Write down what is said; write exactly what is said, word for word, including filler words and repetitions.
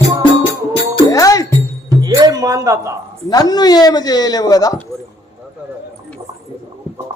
ఏయ్! ఏ మాంధాత? నన్ను ఏమి చేయలేవు కదా.